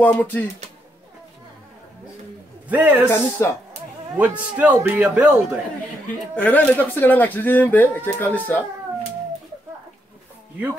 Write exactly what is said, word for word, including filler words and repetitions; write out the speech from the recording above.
Wa muti. This Kanisa. Would still be a building. Era eno ejja kusigala nga kizimbe ekyekkanisa. You.